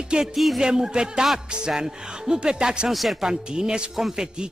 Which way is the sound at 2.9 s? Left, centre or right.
Centre.